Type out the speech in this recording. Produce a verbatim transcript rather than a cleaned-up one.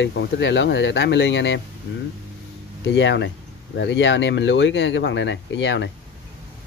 Còn thích ra lớn thì tám mi li nha anh em. Ừ. Cái dao này và cái dao anh em mình lưu ý cái, cái phần này này, cái dao này.